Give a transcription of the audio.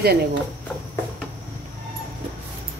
নেব।